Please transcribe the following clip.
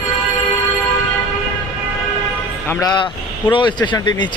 আমরা পুরো স্টেশনটি নিচে।